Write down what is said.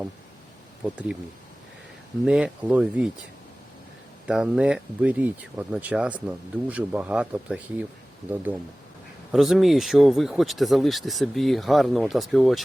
Потрібні. Не ловіть та не беріть одночасно дуже багато птахів додому. Розумію, що ви хочете залишити собі гарного та співочого.